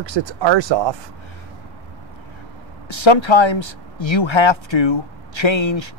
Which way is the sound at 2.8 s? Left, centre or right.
Left.